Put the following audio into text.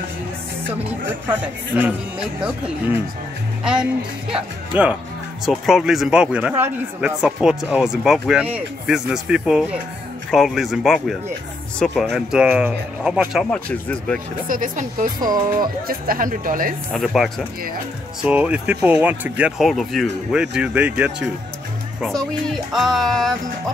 So many good products that are being made locally. And yeah. Yeah. So proudly Zimbabwean, eh? Proudly Zimbabwean. Let's support our Zimbabwean business people. Yes. Proudly Zimbabwean. Yes. Super. And how much is this bag here? So this one goes for just $100. $100, huh? Yeah. So if people want to get hold of you, where do they get you from? So we